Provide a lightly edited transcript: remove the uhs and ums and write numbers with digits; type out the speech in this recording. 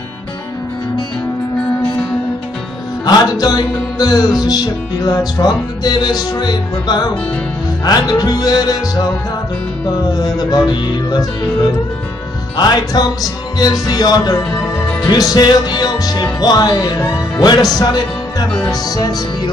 Ah, the Diamond is a ship, me lads, from the Davis Strait we're bound, and the crew it is all gathered by the bonny Lizzie Brown. I Thompson gives the order to sail the ocean wide, where the sun it never sets me.